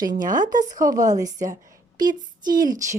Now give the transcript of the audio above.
Мишенята сховалися під стільчик.